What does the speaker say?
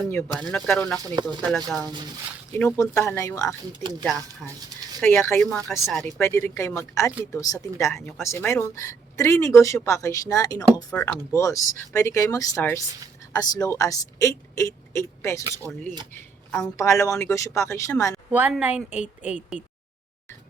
Nyo ba, nung nagkaroon ako nito, talagang pinupuntahan na yung aking tindahan. Kaya kayo mga kasari, pwede rin kayo mag-add nito sa tindahan nyo kasi mayroon 3 negosyo package na ino-offer ang boss. Pwede kayo mag-start as low as 888 pesos only. Ang pangalawang negosyo package naman, 1988.